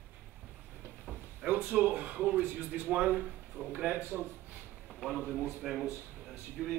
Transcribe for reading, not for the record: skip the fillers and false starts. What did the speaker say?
I also always use this one from Cragson's, one of the most famous security.